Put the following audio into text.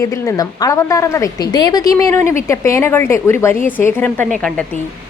നിന്നും അളവന്താർ എന്ന വ്യക്തി ദേവകി മേനോന് വിറ്റ പേനകളുടെ ഒരു വലിയ ശേഖരം തന്നെ കണ്ടെത്തി.